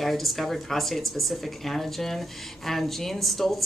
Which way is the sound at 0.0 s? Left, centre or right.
Centre.